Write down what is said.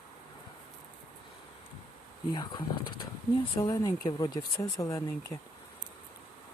Як воно тут? Ні, зелененьке, вроді все зелененьке.